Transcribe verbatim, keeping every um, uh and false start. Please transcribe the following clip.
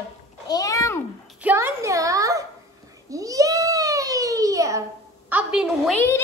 Am gonna, yay! I've been waiting.